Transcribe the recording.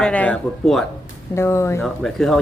ก็ปวดๆ โดย เนาะ แบบคือเฮา